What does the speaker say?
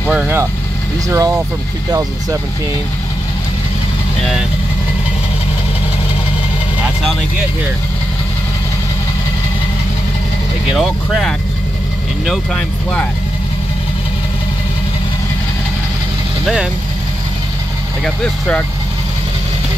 Wearing out. These are all from 2017, and that's how they get here. They get all cracked in no time flat. And then I got this truck.